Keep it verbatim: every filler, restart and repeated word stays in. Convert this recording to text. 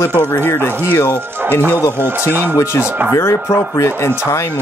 Flip over here to heal and heal the whole team, which is very appropriate and timely.